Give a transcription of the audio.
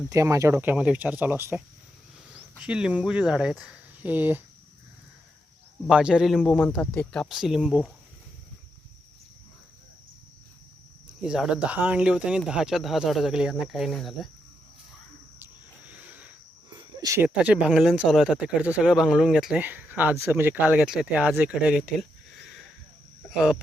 सध्या माझ्या डोक्यामध्ये विचार चालू असतो. ही लिंबूची झाडं आहेत, हे बाजारी लिंबू म्हणतात ते, कापसी लिंबू. ही झाडं 10 आणली होती आणि 10च्या 10 झाडं जगली, यांना काही नाही झालं. शेताचे भांगलण चालू आहे आता, तिकडचं सगळं भांगलून घेतलं आहे आज, म्हणजे काल घेतलं आहे ते आज इकडे घेतील.